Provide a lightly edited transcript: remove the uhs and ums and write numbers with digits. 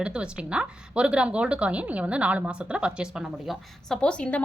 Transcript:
எடுத்து வச்சிட்டிங்கன்னா 1 gram gold coin நீங்கள் வந்து 4 மாதத்தில் பர்ச்சேஸ் பண்ண முடியும். சப்போஸ் இந்த